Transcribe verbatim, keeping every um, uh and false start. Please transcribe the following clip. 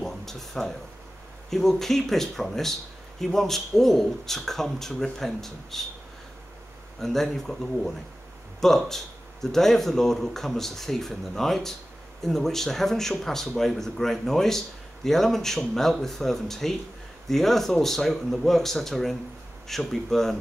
One to fail. He will keep his promise. He wants all to come to repentance. And then you've got the warning. But the day of the Lord will come as a thief in the night, in the which the heavens shall pass away with a great noise, the elements shall melt with fervent heat, the earth also and the works that are in shall be burned.